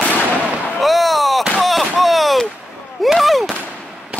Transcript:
Oh, oh, oh! Woo!